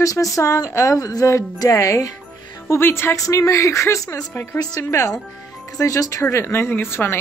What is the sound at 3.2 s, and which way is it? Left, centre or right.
Speech, left.